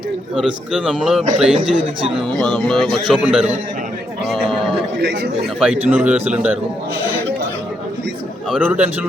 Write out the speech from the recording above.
Risk നമ്മൾ train ചെയ്തിച്ചിരുന്നു. നമ്മൾ workshop ഉണ്ടായിരുന്നു, പിന്നെ ഫൈറ്റിന് റിഹേഴ്സൽ ഉണ്ടായിരുന്നു. അവരൊരു ടെൻഷനും.